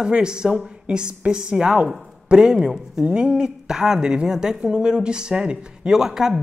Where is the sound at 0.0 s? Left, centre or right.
Centre.